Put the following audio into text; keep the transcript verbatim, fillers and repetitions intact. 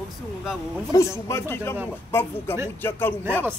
Obusungu nga bungi. Musumagira mu- bavuga mujja kaluma.